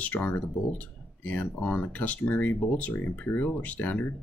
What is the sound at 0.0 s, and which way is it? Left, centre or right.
Speech, left.